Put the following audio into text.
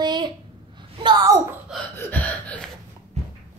No!